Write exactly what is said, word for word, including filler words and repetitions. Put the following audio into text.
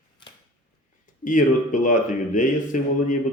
Ірод, Пилат Юдеї, символу ніби.